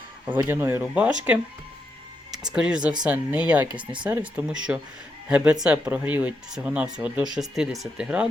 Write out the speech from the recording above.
Водяної рубашки. Скоріш за все, неякісний сервіс, тому що ГБЦ прогріли всього-навсього до 60 градусів.